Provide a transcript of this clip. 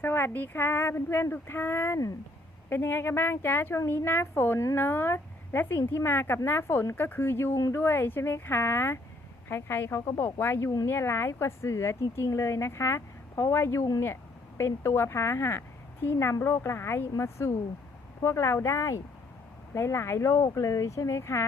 สวัสดีค่ะเพื่อนๆทุกท่าน เป็นยังไงกันบ้างจ๊ะช่วงนี้หน้าฝนเนาะและสิ่งที่มากับหน้าฝนก็คือยุงด้วยใช่ไหมคะ ใครๆเขาก็บอกว่ายุงเนี่ยร้ายกว่าเสือจริงๆเลยนะคะ เพราะว่ายุงเนี่ยเป็นตัวพาหะที่นำโรคร้ายมาสู่พวกเราได้ หลายๆโรคเลยใช่ไหมคะ